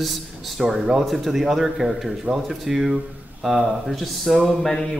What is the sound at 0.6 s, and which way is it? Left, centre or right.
Speech, centre.